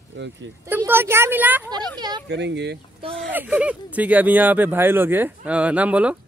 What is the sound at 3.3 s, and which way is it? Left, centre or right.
Speech, centre.